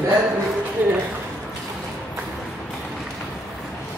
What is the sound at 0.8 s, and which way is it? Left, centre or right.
Speech, right.